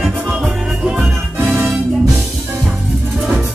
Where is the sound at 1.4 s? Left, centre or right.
Right.